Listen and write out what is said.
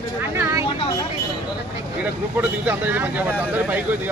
ఇక్కడ group photo దిగితే అందరికీ మంచిగా పడుతుంది. అందరూ పైకి.